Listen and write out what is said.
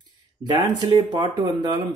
டான்ஸ்லேயே பாட்டு வந்தாலும்.